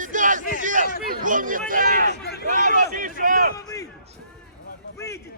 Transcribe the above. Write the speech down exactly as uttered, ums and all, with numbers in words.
Дай, умница! Браво, Миша! Выйди!